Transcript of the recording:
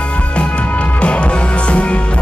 Home sweet.